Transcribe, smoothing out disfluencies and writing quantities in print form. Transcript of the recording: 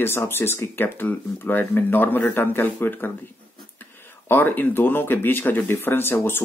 हिसाब से इसकी कैपिटल एम्प्लॉयड में normal return calculate कर दी और इन दोनों के बीच का जो डिफरेंस है वो।